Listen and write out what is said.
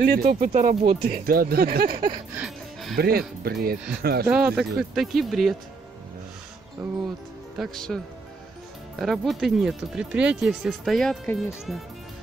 Лет опыта работы. Да. Бред, бред. А Да, такой бред. Вот. Так что работы нету. Предприятия все стоят, конечно.